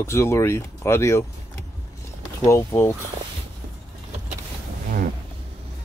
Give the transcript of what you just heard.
Auxiliary audio, 12 volts.